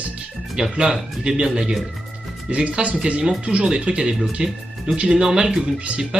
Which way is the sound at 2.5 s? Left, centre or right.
Right.